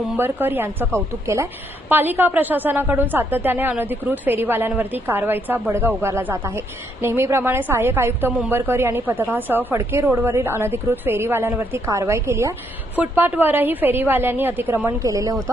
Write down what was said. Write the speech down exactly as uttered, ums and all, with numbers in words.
मुंबरकर यांचं कौतुक केलंय. पालिका प्रशासनाकडून सातत्याने अनधिकृत फेरीवाल्यांवरती कारवाईचा बडगा उगारला जात आहे. नेहमीप्रमाणे सहाय्यक आयुक्त मुंबरकर यांनी पथकासह फडके रोडवरील अनधिकृत फेरीवाल्यांवरती कारवाई केली आहे. फुटपाथवरही फेरीवाल्यांनी अतिक्रमण केलेलं होतं.